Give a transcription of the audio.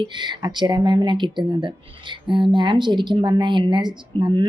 അക്ഷര മാമിനാണ് കിട്ടുന്നത്. മാം ശരിക്കും പറഞ്ഞാൽ എന്നെ നന്നായി.